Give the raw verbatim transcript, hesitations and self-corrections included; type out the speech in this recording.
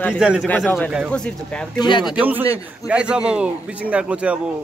पिज्जाले चाहिँ कसरी झुक्कायो? कसरी झुक्कायो त्यो? त्यो पनि गाइस, अब बिचिङ दाको चाहिँ अब।